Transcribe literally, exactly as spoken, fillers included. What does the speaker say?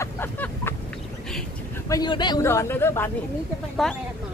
มาอยู่ในอุดรเลยเด้อบ้านนี้ อันนี้จะไปโรงแรมเหรอ?